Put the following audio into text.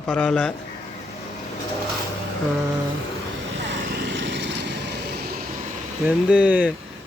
பரவாயில்ல. இது வந்து.